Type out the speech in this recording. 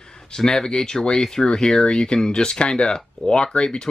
So navigate your way through here. You can just kind of walk right between.